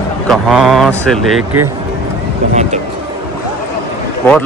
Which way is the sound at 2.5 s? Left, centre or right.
Centre.